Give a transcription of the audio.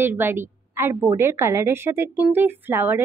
বাড়ি। আর বোর্ডের কালারের সাথে কিন্তু এই ফ্লাওয়ারের।